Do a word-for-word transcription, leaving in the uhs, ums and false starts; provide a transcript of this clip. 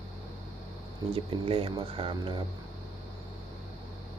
นี่จะเป็นแร่มะขามนะครับ